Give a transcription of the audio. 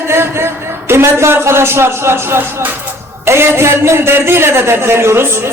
Kıymetli arkadaşlar, EYT'nin derdiyle de dertleniyoruz.